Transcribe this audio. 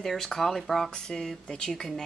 There's Caulibrock soup that you can make.